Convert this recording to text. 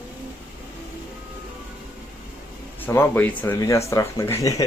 Сама боится, на меня страх нагоняет.